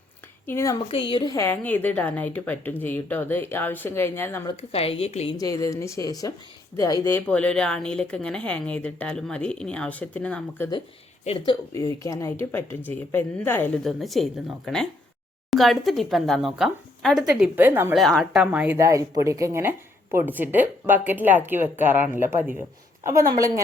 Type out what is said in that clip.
ഇനി നമുക്ക് ഈ ഒരു ഹാങ് ചെയ്തിടാനായിട്ട് പറ്റും ചെയ്യും കേട്ടോ. അത് ആവശ്യം കഴിഞ്ഞാൽ നമ്മൾക്ക് കഴുകി ക്ലീൻ ചെയ്തതിന് ശേഷം ഇതേപോലെ ഒരു ആണിയിലൊക്കെ ഇങ്ങനെ ഹാങ് ചെയ്തിട്ടാലും മതി. ഇനി ആവശ്യത്തിന് നമുക്കിത് എടുത്ത് ഉപയോഗിക്കാനായിട്ട് പറ്റും ചെയ്യും. അപ്പോൾ എന്തായാലും ഇതൊന്ന് ചെയ്ത് നോക്കണേ. നമുക്ക് അടുത്ത ടിപ്പ് എന്താണെന്ന് നോക്കാം. അടുത്ത ടിപ്പ് നമ്മൾ ആട്ട, മൈദ, അരിപ്പൊടിയൊക്കെ ഇങ്ങനെ പൊടിച്ചിട്ട് ബക്കറ്റിലാക്കി വെക്കാറാണല്ലോ പതിവ്. അപ്പോൾ നമ്മളിങ്ങനെ